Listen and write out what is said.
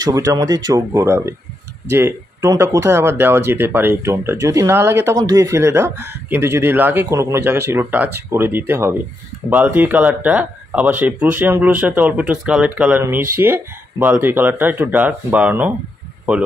ছবিটার মধ্যে চোখ ঘোরাবে যে টোনটা কোথায় আবার দেওয়া যেতে পারে। এই টোনটা যদি না লাগে তখন ধুয়ে ফেলে দাও, কিন্তু যদি লাগে কোনো কোনো জায়গায় সেগুলো টাচ করে দিতে হবে। বালতির কালারটা আবার সেই প্রুশিয়ান ব্লুর সাথে অল্প একটু স্কারলেট কালার মিশিয়ে বালতির কালারটা একটু ডার্ক বাড়ানো হলো।